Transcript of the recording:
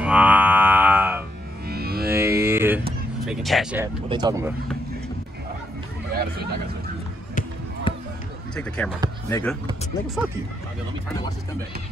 Making Cash App. What they talking about? I gotta switch. Take the camera, nigga. Nigga, fuck you. Let me turn and watch this comeback.